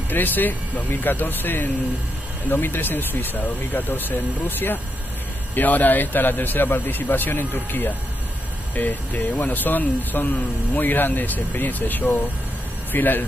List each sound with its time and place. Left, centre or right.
0.1 s speech: left